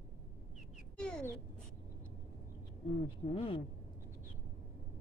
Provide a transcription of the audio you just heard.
Cute.